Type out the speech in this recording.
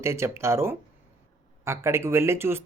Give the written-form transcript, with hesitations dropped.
చెప్తారు. అక్కడికి వెళ్ళి చూస్తే.